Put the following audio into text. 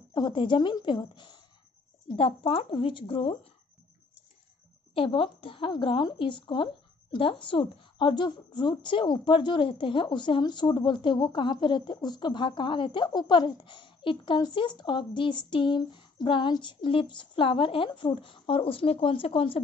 होते हैं, ज़मीन पे होते हैं। The part which grow above the ground is called the shoot. और जो रूट से ऊपर जो रहते हैं उसे हम शूट बोलते हैं। वो कहाँ पे रहते हैं, उसका भाग कहाँ रहते हैं, ऊपर रहते हैं। It consist of the stem, branch, leaves, flower and fruit. और उसमें कौन से कौन से